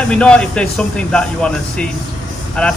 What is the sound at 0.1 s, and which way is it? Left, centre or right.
Speech, centre.